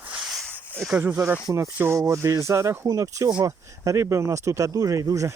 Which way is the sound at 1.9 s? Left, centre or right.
Right.